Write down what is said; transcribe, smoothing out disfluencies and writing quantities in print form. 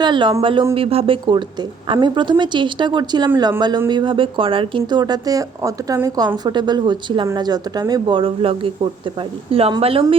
লম্বালম্বিভাবে করতে। আমি প্রথমে চেষ্টা করছিলাম লম্বালম্বিভাবে করার, কিন্তু ওটাতে অতটা আমি কমফোর্টেবল হচ্ছিলাম না যতটা আমি বড় ভ্লগে করতে পারি। লম্বালম্বি।